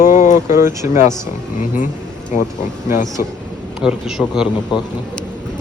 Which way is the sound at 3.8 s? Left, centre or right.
Centre.